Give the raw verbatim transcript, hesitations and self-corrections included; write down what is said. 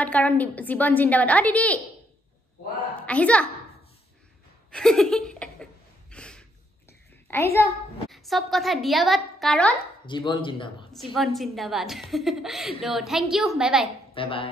কাৰণ জীৱন জিন্দাবাদ। অ দিদি, আহি যোৱা, আহি যোৱা। চব কথা দিয়া বাদ, কাৰণ জীৱন জিন্দাবাদ। জীৱন জিন্দাবাদ। Thank you, bye bye. Bye bye.